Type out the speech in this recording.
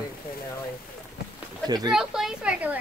But the girls playing sprinkler.